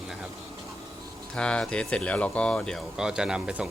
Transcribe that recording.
นะครับ ถ้า test เสร็จแล้วเราก็เดี๋ยวก็จะนำไปส่ง